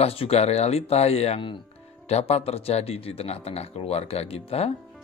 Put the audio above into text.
Juga realita yang dapat terjadi di tengah-tengah keluarga kita.